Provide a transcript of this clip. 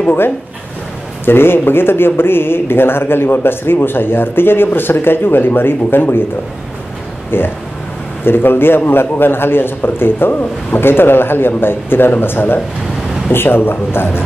Kan? Jadi begitu dia beri dengan harga 15.000 saja, artinya dia bersedekah juga 5.000, kan begitu. Ya. Jadi kalau dia melakukan hal yang seperti itu, maka itu adalah hal yang baik, tidak ada masalah, insyaallah taala.